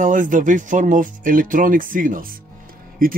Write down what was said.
Analyze the waveform of electronic signals. It